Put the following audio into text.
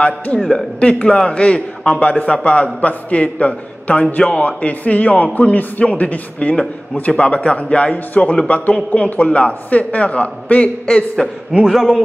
A-t-il déclaré en bas de sa page. Basket, Tandian et en commission de discipline. Monsieur Babacar Ndiaye sort le bâton contre la CRBS. Nous allons